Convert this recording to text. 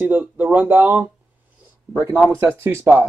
See the rundown? Breakonomics has 2 spots.